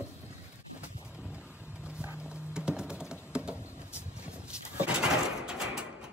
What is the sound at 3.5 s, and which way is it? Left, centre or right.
Vehicle, centre.